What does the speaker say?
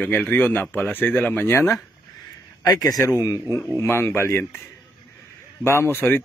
En el río Napo a las 6 de la mañana hay que ser un man valiente. Vamos ahorita.